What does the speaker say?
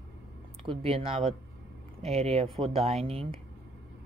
Could be another area for dining.